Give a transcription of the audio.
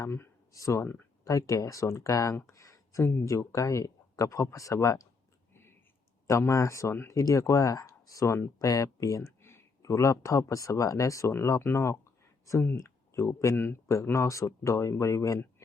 3 ส่วน ได้แก่ ส่วนกลาง ซึ่งอยู่ใกล้กระเพาะปัสสาวะ ต่อมาส่วนที่เรียกว่าส่วนแปรเปลี่ยนอยู่รอบท่อปัสสาวะและส่วนรอบนอก ซึ่งอยู่เป็นเปลือกนอกสุดโดยบริเวณ